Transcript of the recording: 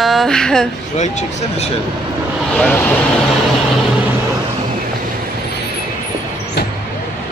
Şurayı çeksene şöyle.